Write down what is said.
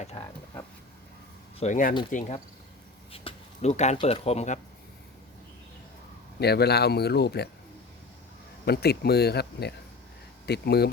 ทางนะครับ สวยงามจริงๆครับ ดูการเปิดคมครับ เนี่ยเวลาเอามือลูบเนี่ย มันติดมือครับเนี่ย ติดมือ